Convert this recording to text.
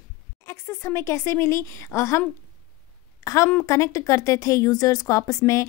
Access हमें कैसे मिली? हम कनेक्ट करते थे यूज़र्स को आपस में।